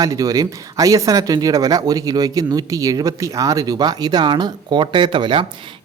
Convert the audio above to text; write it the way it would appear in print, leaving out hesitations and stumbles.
രൂപ വരെയും. ISNA 20യുടെ വില ഒരു കിലോയ്ക്ക് 176 രൂപ. ഇതാണ് കോട്ടയത്തെ വില.